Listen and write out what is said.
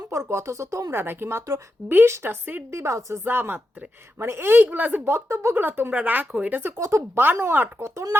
সম্পর্ক, অথচ তোমরা নাকি মাত্র 20টা সিট দিবা হচ্ছে জামাত্রে। মানে এইগুলা যে বক্তব্যগুলা তোমরা রাখো, এটা যে কত বানোয়াট, কত।